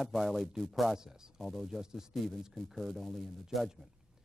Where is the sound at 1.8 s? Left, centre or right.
Centre.